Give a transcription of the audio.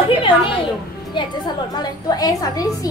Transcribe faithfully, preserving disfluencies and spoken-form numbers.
พี่เหมียวนี่อยากจะสลดมาเลยตัว A สามที่สี่